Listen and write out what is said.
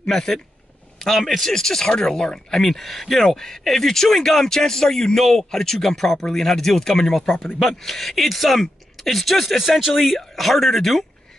Method. It's just harder to learn. I mean, you know, if you're chewing gum, chances are you know how to chew gum properly and how to deal with gum in your mouth properly. But it's just essentially harder to do.